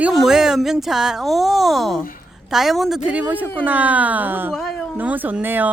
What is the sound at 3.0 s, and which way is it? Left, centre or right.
Speech, right.